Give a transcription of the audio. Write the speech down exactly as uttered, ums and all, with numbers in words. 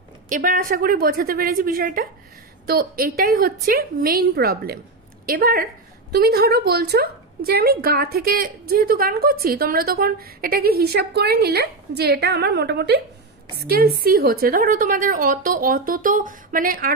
এবার আশা করি বোঝাতে পেরেছি বিষয়টা। তো এটাই হচ্ছে মেইন প্রবলেম। এবার তুমি ধরো বলছো যে আমি গা থেকে যেহেতু গান করছি, তোমরা তখন এটাকে হিসাব করে নিলে যে এটা আমার মোটামুটি স্কেল সি হচ্ছে। ধরো তোমাদের অত অত তো মানে।